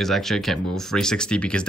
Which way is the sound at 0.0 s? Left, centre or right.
Centre.